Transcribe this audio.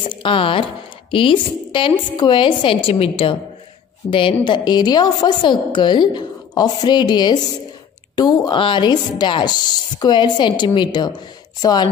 R is 10 square centimeter. Then the area of a circle of radius 2r is dash square centimeter. So